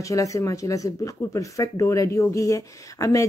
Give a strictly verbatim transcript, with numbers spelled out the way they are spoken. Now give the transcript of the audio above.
माशाल्लाह से माशाल्लाह से बिल्कुल perfect dough ready हो गई है। अब मैं।